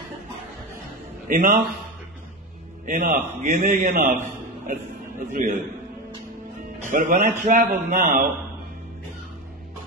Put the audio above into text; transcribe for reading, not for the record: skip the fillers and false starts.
Enough? Enough. גענוג enough. That's really. But when I traveled now,